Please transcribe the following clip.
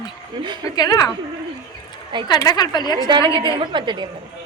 ಓಕೆನಾ? ಕಡಲೆಕಾಳು ಪಲ್ಯ. ನಿಧಾನಕ್ಕೆ ತಿಂದ್ಬಿಟ್ಟು ಮತ್ತೆ ಅಡುಗೆ ಮಾಡಿ.